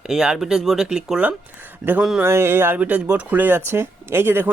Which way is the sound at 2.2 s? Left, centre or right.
Right.